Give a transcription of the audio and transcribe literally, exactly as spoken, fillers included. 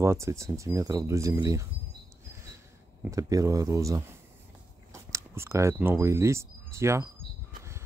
двадцать сантиметров до земли. Это первая роза. Пускает новые листья.